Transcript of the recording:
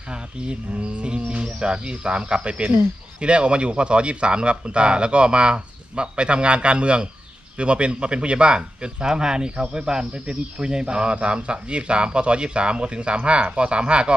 5 ปีนะ4 ปี จาก23กลับไปเป็น ที่แรกออกมาอยู่พศ23นะครับคุณตา แล้วก็มาไปทำงานการเมือง คือมาเป็นผู้ใหญ่บ้านจน 35นี่เขาไปบ้านไปเป็นผู้ใหญ่บ้าน อ๋อ23พศ23ก็ถึง35พอ35ก็